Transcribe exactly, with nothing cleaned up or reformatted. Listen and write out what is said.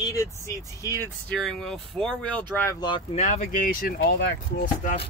Heated seats, heated steering wheel, four-wheel drive lock, navigation, all that cool stuff.